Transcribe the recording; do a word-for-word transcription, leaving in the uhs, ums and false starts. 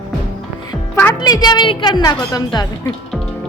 પાટલી જેવી કરી નાખો તમ તારે.